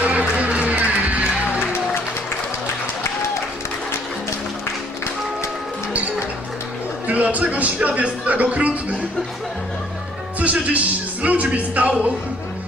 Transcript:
Dlaczego świat jest tak okrutny? Co się dziś z ludźmi stało?